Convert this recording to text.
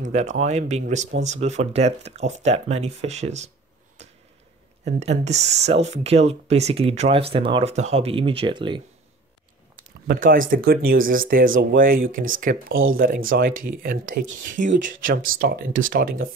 That I am being responsible for death of that many fishes. And this self-guilt basically drives them out of the hobby immediately. But guys, the good news is there's a way you can skip all that anxiety and take huge jump start into starting a